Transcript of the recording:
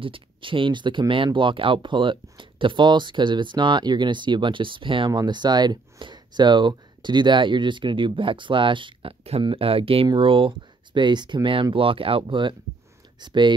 To change the command block output to false, because if it's not, you're going to see a bunch of spam on the side. So to do that, you're just going to do backslash gamerule space command block output space.